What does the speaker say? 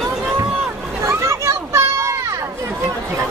도준이 오빠!